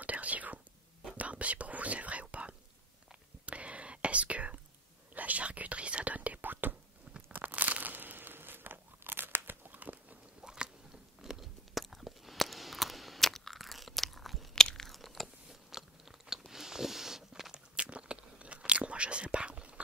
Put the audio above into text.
Si pour vous c'est vrai ou pas. Est-ce que la charcuterie ça donne des boutons? Moi je sais pas.